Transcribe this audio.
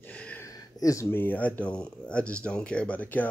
It's me. I just don't care about the